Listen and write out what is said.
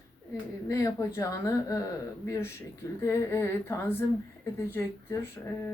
Ne yapacağını bir şekilde tanzim edecektir.